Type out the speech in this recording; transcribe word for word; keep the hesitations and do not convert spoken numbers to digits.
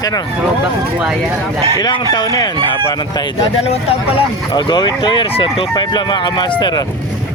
Ano? Throwback buhaya. Ilang taon na yan? Haba ng tahi doon. Dadalawang taon pa lang. Oh, going two years, so two five lang mga kamaster. Oh.